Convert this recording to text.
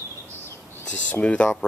It's a smooth operation.